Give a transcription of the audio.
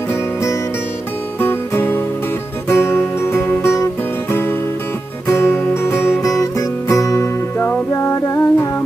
တောင်ပြတန်းငါ။